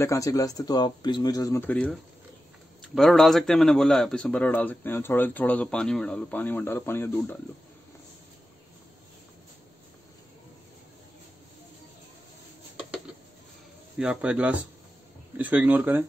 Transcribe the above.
कांच के गिलास थे तो आप प्लीज़ मुझे जज मत करिएगा। बर्फ़ डाल सकते हैं, मैंने बोला है आप इसमें बर्फ़ डाल सकते हैं। थोड़ा थोड़ा सा पानी में डालो, पानी मत डालो, पानी का दूध डाल लो। ये आपका एक गिलास, इसको इग्नोर करें।